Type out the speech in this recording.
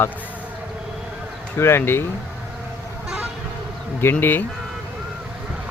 చూడండి గిండి.